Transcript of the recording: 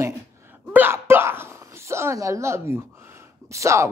Blah, blah. Son, I love you. Sorry.